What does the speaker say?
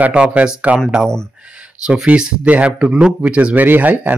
Cutoff has come down. So fees they have to look, which is very high, and